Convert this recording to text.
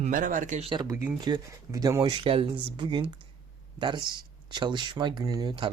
Merhaba arkadaşlar, bugünkü videoma hoş geldiniz. Bugün ders çalışma günlüğü tarzı.